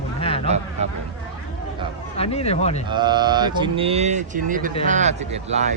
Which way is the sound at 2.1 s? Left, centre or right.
Centre.